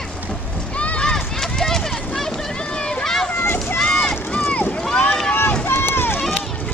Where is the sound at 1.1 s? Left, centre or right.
Centre.